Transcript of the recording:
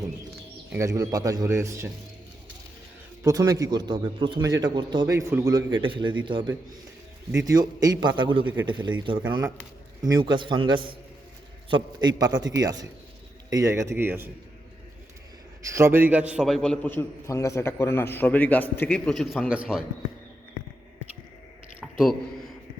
এই গাছগুলোর পাতা ঝরে এসছে। প্রথমে কি করতে হবে? প্রথমে যেটা করতে হবে, এই ফুলগুলোকে কেটে ফেলে দিতে হবে। দ্বিতীয়, এই পাতাগুলোকে কেটে ফেলে দিতে হবে, কেননা মিউকাস, ফাঙ্গাস সব এই পাতা থেকেই আসে, এই জায়গা থেকেই আসে। স্ট্রবেরি গাছ সবাই বলে প্রচুর ফাঙ্গাস অ্যাটাক করে না, স্ট্রবেরি গাছ থেকেই প্রচুর ফাঙ্গাস হয়। তো।